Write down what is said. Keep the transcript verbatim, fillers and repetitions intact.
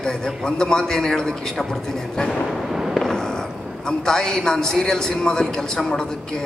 ಇದೆ. ಒಂದು ಮಾತು ಏನು ಹೇಳೋದಕ್ಕೆ ಇಷ್ಟಪಡ್ತೀನಿ ಅಂದರೆ, ನಮ್ಮ ತಾಯಿ ನಾನು ಸೀರಿಯಲ್ ಸಿನಿಮಾದಲ್ಲಿ ಕೆಲಸ ಮಾಡೋದಕ್ಕೆ.